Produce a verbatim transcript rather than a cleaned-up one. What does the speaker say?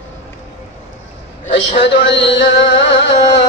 أشهد أن لا.